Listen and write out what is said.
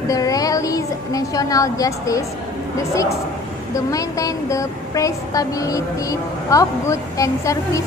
The realize national justice. The sixth, the maintain the price stability of goods and service.